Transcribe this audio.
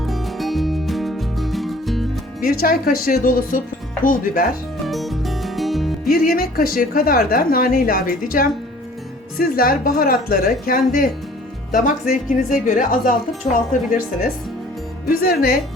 Bir çay kaşığı dolusu pul biber. Bir yemek kaşığı kadar da nane ilave edeceğim. Sizler baharatları kendi damak zevkinize göre azaltıp çoğaltabilirsiniz. Üzerine